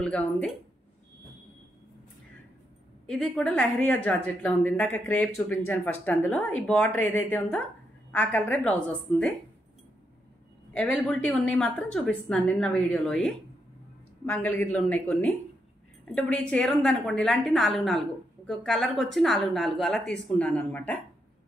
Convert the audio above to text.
గా ఉంది. ఇది కూడా లహరియా జార్జెట్లో ఉంది. ఇందాక క్రేప్ చూపించాను ఫస్ట్, అందులో ఈ బార్డర్ ఏదైతే ఉందో ఆ కలరే బ్లౌజ్ వస్తుంది. అవైలబిలిటీ ఉన్నాయి మాత్రం చూపిస్తున్నాను నిన్న వీడియోలో. మంగళగిరిలో ఉన్నాయి కొన్ని. అంటే ఇప్పుడు ఈ చీర ఉందనుకోండి, ఇలాంటి 4 4 ఒక కలర్కి వచ్చి 4 4 అలా తీసుకున్నాను అనమాట.